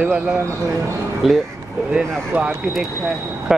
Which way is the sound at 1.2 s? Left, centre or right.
Centre.